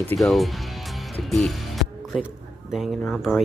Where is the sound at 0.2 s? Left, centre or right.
Centre.